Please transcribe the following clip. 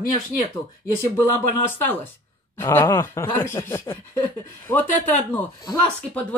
Меня ж нету. Если бы была бы, она осталась. А, Так же ж. Вот это одно. Глазки под.